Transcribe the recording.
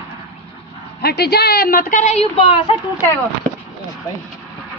हट जाए, मत करे, यू बांस टूटेगो। ए भाई।